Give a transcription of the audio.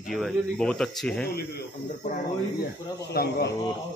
जी भाई बहुत अच्छे हैं। और।